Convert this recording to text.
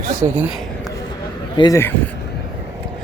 এখানে এই যে।